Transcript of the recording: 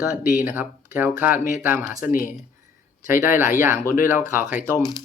ก็ดีนะครับ แคล้วคลาดเมตตามหาเสน่ห์ ใช้ได้หลายอย่างบนด้วยเหล้าขาวไข่ต้ม